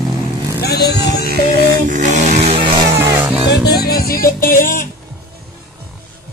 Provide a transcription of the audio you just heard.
Dari PT Plasindo Jaya.